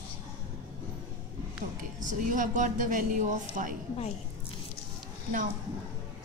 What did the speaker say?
Okay, so you have got the value of y. Y. Now.